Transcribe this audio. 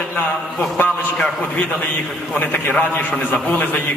На двох паличках, одвідали їх, вони такі раді, що не забули за їх.